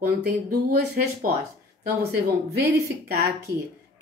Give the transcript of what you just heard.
Quando tem duas respostas. Então, vocês vão verificar aqui.